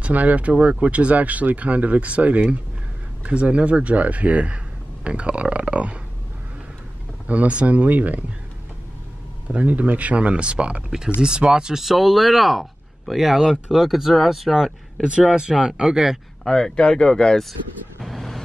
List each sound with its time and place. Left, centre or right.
0.0 s speech: right
7.2 s speech: right
9.5 s speech: right; by 11.8 s centre
11.8 s speech: centre
16.4 s speech: centre
18.0 s vehicle: centre